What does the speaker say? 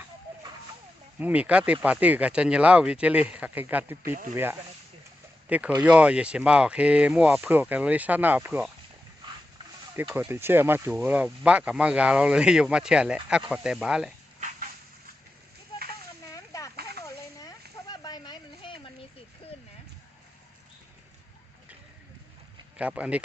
Mvuhˇmiˬ kanˉ te paˍ teˇ g'uiˬ kaꞈ ca nyi laˇ-oˬ ve ceˇ le, hk'aˬ hk'e ga piˇ tuˬ ve aꞈ. Teˇ hkui yawˇ yehˬ shehˍ ma awˬ hk'e mvuhˇ a hpuiˇ awˬ k'ai la le, shaˉ naˆ a hpuiˇ awˬ. Teˇ hkui teꞈ chehˇ maˇ cawˬ la, baˆ kaꞈ maˇ g'a la le, yawˇ maˇ chehˇ leh aˉ hk'aw teh baˬ leh. ต้องเอาน้ำดับให้หมดเลยนะ เพราะว่าใบไม้มันแห้ง มันมีสิทธิ์ขึ้นนะ ครับ อันนี้